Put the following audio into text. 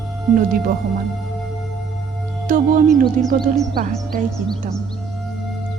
নদী বহমান। তবু আমি নদীর বদলে পাহাড়টাই কিনতাম।